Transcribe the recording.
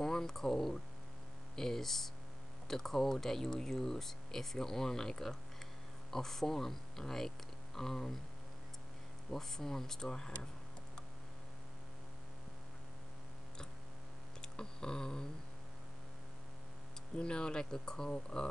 Form code is the code that you use if you're on like a form, like what forms do I have? You know, like a code,